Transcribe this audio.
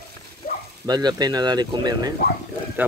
Vale a pena dar de comer, né? Tá.